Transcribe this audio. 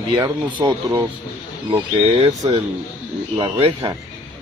Enviar nosotros lo que es la reja.